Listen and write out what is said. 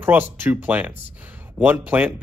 Across two plants. One plant.